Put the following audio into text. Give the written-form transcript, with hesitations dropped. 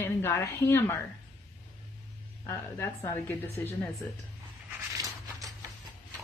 And got a hammer. That's not a good decision, is it?